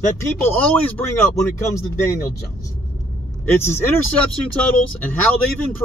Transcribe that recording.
that people always bring up when it comes to Daniel Jones. It's his interception totals and how they've improved.